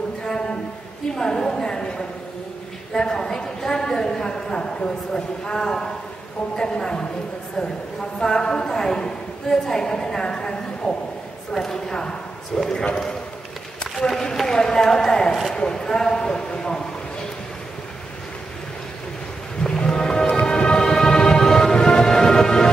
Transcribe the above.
ทุกท่านที่มาร่วมงานในวันนี้ และขอให้ทุกท่านเดินทางกลับโดยสวัสดิภาพ พบกันใหม่ในคอนเสิร์ตทัพฟ้าผู้ไทยเพื่อชัยพัฒนาครั้งที่ 6 สวัสดีค่ะ สวัสดีครับ ควรไม่ควรแล้วแต่จะโปรดเกล้าโปรดกระหม่อม